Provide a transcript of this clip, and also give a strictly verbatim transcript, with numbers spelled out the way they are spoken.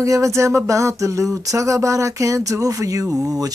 Give a damn about the loot. Talk about I can't do for you. What